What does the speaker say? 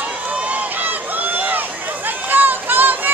Let's go, Colby!